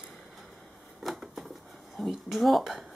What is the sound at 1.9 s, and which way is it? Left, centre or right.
Speech, centre.